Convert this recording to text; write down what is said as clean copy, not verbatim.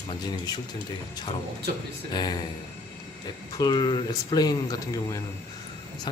만지는 게 쉬울 텐데 잘 없죠, 필스. 네. 애플 X-Plane 같은 경우에는.